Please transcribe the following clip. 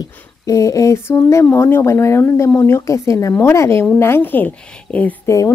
Es un demonio, bueno, era un demonio que se enamora de un ángel. Un